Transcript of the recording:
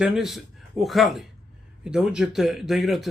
Tenis u hali i da uđete da igrate.